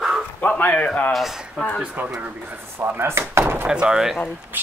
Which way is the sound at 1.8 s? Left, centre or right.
Right.